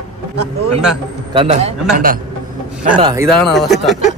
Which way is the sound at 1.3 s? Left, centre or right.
Centre.